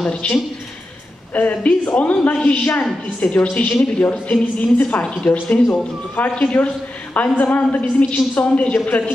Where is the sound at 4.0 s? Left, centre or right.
Left.